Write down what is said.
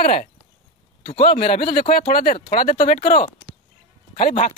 रहा है? तुमको मेरा भी तो देखो यार, थोड़ा देर तो वेट करो, खाली भागते।